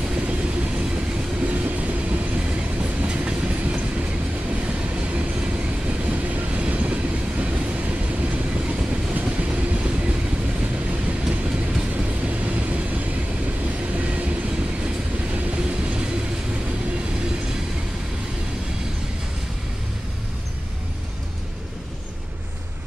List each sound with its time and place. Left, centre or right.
0.0 s train: right
9.7 s vehicle: right
10.9 s train: right
12.6 s vehicle: right
15.3 s train: right